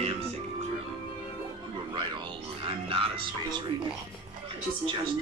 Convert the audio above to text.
Am thinking clearly. You were right all along. I'm not a space ranger. Just.